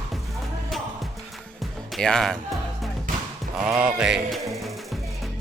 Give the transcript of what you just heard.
Yan. Okay.